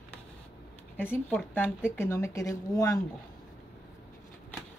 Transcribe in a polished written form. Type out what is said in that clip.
Es importante que no me quede guango.